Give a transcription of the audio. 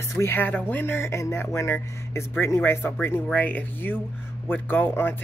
We had a winner, and that winner is Brittany Ray. So Brittany Ray, if you would go on to